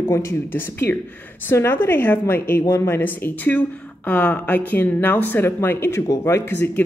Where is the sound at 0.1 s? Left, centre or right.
Left.